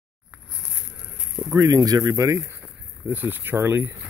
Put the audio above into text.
Well, greetings, everybody. This is Charlie.